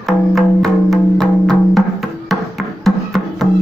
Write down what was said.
(no speech)